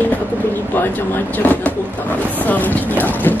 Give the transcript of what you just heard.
Aku beli macam-macam dengan kotak besar macam ni. Aku